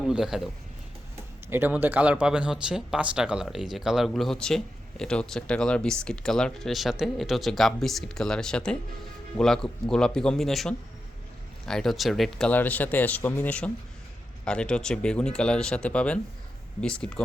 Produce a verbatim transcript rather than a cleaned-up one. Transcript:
দেখা দাও। এটার মধ্যে কালার পাবেন হচ্ছে পাঁচটা কালার। এই যে কালারগুলো হচ্ছে, এটা হচ্ছে একটা কালার বিস্কিট কালারের সাথে, এটা হচ্ছে গাব বিস্কিট কালারের সাথে গোলাপ গোলাপি কম্বিনেশন, আর এটা হচ্ছে রেড কালারের সাথে অ্যাশ কম্বিনেশন, আর এটা হচ্ছে বেগুনি কালারের সাথে পাবেন বিস্কিট।